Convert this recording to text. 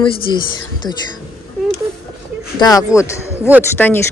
Мы здесь, дочь. Да, вот штанишки.